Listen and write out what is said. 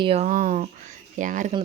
யாருக்குன்னு.